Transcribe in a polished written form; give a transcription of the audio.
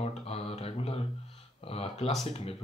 Not a regular classic nib.